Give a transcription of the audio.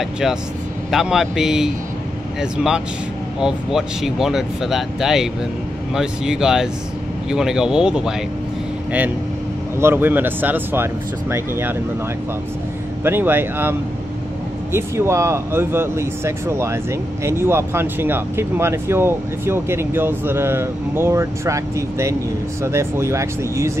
That might be as much of what she wanted for that day. And most of you guys, you want to go all the way. And a lot of women are satisfied with just making out in the nightclubs. But anyway, if you are overtly sexualizing and you are punching up, keep in mind if you're getting girls that are more attractive than you, so therefore you're actually using